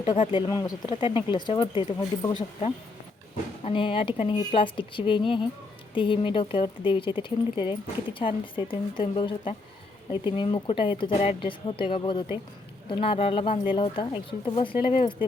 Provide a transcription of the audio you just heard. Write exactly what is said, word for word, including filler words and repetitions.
घातलेलं मंगळसूत्र त्या नेकलेसच्या वरती तुम्ही बघू शकता. आणि या ठिकाणी ही प्लास्टिकची वेणी आहे, तीही मी डोक्यावरती देवीच्या इथे ठेवून घेतलेली आहे. किती छान दिसते तुम्ही तुम्ही बघू शकता. इथे मी मुकुट आहे तो जरा ॲडजस्ट होतोय का बघत होते. तो नारळाला बांधलेला होता, ॲक्च्युली तो बसलेला व्यवस्थित.